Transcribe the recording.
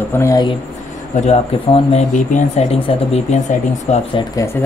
Open हो जाएगी। और जो आपके फ़ोन में VPN settings है तो VPN settings को आप सेट कैसे